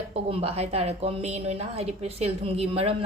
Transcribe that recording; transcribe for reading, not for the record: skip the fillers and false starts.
ꯒꯨꯝꯕ ꯍꯥꯏꯇꯥꯔꯦꯀꯣ, ꯃꯦꯟ ꯑꯣꯏꯅ ꯍꯥꯏꯗꯤ ꯁꯦꯜ ꯊꯨꯝꯒꯤ ꯃꯔꯝꯅ꯫